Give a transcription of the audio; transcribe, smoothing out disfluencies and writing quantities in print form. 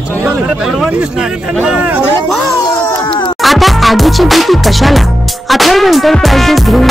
आता आगीची भीती कशाला? अथर्व एंटरप्राइजेस घेऊन.